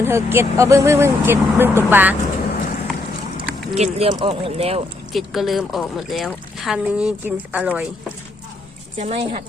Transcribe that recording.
ເຮີເກັດ ເອົາເບິ່ງ ເບິ່ງ ເບິ່ງເກັດ ເບິ່งຕົວປາ. เกล็ดเริ่มออกหมดแล้ว เกล็ดก็เริ่มออกหมดแล้ว ทำอย่างนี้กินอร่อย จะไม่หัด